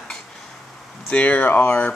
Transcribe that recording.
There are